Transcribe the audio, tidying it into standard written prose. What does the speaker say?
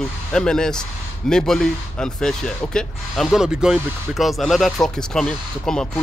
M&S, Neighborly, and Fairshare. Okay, I'm going to be going because another truck is coming to come and pull.